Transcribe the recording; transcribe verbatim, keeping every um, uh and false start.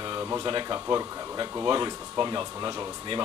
Možda neka poruka, evo, govorili smo, spominjali smo, nažalost, snimali.